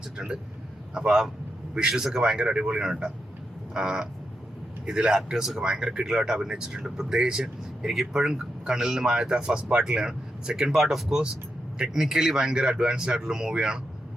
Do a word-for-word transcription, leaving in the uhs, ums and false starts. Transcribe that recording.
വെച്ചിട്ടുണ്ട്. അപ്പോൾ ആ വിഷ്വൽസ് ഒക്കെ ഭയങ്കര അടിപൊളിയാണ് കേട്ടോ. ഇതിലെ ആക്ടേഴ്സ് ഒക്കെ ഭയങ്കര കിടിലമായിട്ട് അഭിനയിച്ചിട്ടുണ്ട്. പ്രത്യേകിച്ച് എനിക്കിപ്പോഴും കണ്ണിൽ നിന്ന് മായാത്ത first പാർട്ടിലാണ്. Second part of course technically ഭയങ്കര അഡ്വാൻസ്ഡ് ആയിട്ടുള്ള മൂവിയാണ്.